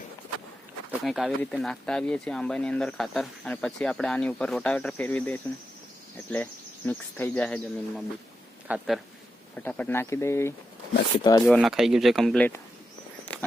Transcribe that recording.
તો કંઈક આવી રીતે નાખતા આવીએ છીએ આંબાની અંદર ખાતર અને પછી આપણે આની ઉપર રોટાવેટર ફેરવી દઈશું, એટલે મિક્સ થઈ જાય જમીનમાં બી ખાતર. ફટાફટ નાખી દઈએ. બાકી તો આ જો નખાઈ ગયું છે કમ્પ્લીટ.